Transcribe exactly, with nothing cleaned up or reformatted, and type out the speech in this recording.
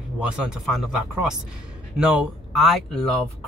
Wasn't a fan of that cross. No, I love